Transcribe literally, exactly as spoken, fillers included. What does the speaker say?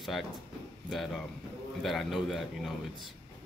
Fact that um, that I know that, you know, it's.